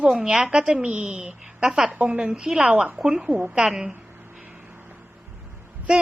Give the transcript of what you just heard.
วงศ์เนี้ยก็จะมีกษัตริย์องค์หนึ่งที่เราอ่ะคุ้นหูกัน